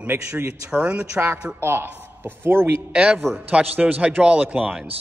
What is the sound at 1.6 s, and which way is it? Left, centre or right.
Speech, right.